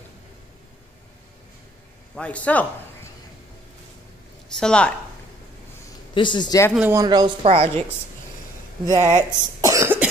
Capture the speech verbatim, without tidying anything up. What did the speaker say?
Like so. It's a lot. This is definitely one of those projects that